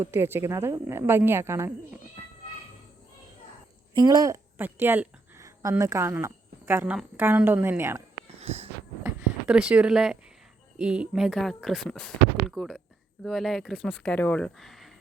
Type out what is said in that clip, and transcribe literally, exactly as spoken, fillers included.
കുത്തി വെച്ചേക്കുന്നത്. അത് ഭംഗിയാണ് കാണാൻ. നിങ്ങൾ പറ്റിയാൽ വന്ന് കാണണം, കാരണം കാണേണ്ട ഒന്ന് തന്നെയാണ് തൃശ്ശൂരിലെ ഈ മെഗാ ക്രിസ്മസ് പുൽക്കൂട്. അതുപോലെ ക്രിസ്മസ് കരോൾ.